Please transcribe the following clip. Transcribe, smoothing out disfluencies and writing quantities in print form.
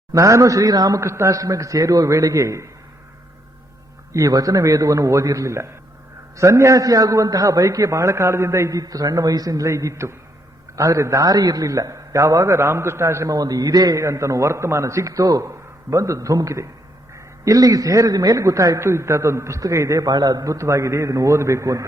ನಾನು ಶ್ರೀರಾಮಕೃಷ್ಣಾಶ್ರಮಕ್ಕೆ ಸೇರುವ ವೇಳೆಗೆ ಈ ವಚನ ವೇದವನ್ನು ಓದಿರಲಿಲ್ಲ. ಸನ್ಯಾಸಿಯಾಗುವಂತಹ ಬಯಕೆ ಬಹಳ ಕಾಲದಿಂದ ಇದ್ದಿತ್ತು, ಸಣ್ಣ ವಯಸ್ಸಿನಿಂದಲೇ ಇದ್ದಿತ್ತು. ಆದರೆ ದಾರಿ ಇರಲಿಲ್ಲ. ಯಾವಾಗ ರಾಮಕೃಷ್ಣಾಶ್ರಮ ಒಂದು ಇದೆ ಅಂತ ವರ್ತಮಾನ ಸಿಕ್ತೋ ಬಂದು ಧುಮುಕಿದೆ. ಇಲ್ಲಿಗೆ ಸೇರಿದ ಮೇಲೆ ಗೊತ್ತಾಯಿತು, ಇಂಥದ್ದೊಂದು ಪುಸ್ತಕ ಇದೆ, ಬಹಳ ಅದ್ಭುತವಾಗಿದೆ, ಇದನ್ನು ಓದಬೇಕು ಅಂತ.